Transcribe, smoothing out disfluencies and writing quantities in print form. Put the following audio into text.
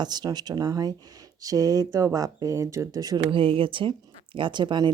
গাছ নষ্ট না হয়। সেই তো বাপে যুদ্ধ শুরু হয়ে গেছে। গাছে পানি।